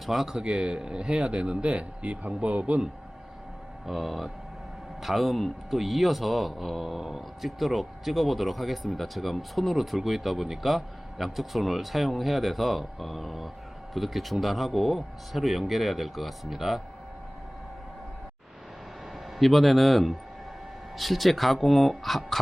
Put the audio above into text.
정확하게 해야 되는데 이 방법은 다음 또 이어서 찍어 보도록 하겠습니다. 제가 손으로 들고 있다 보니까 양쪽 손을 사용해야 돼서 부득이 중단하고 새로 연결해야 될 것 같습니다. 이번에는 실제 가공